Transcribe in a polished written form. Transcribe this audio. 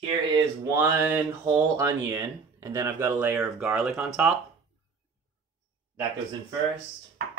Here is one whole onion, and then I've got a layer of garlic on top. That goes in first.